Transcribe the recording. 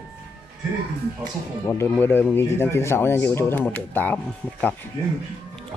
Còn đời 1996 nha anh chị cô chú, là 1,8 triệu một cặp.